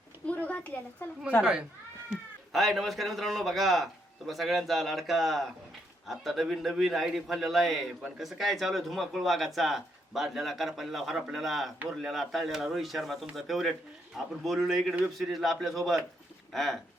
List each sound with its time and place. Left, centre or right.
0.3 s a sound: centre
1.0 s a woman's voice: left
1.4 s speech: centre
2.5 s a man's voice: centre